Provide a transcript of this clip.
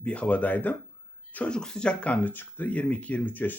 Bir havadaydım. Çocuk sıcakkanlı çıktı. 22-23 yaşında.